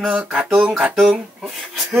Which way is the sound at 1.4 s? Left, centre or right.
Centre.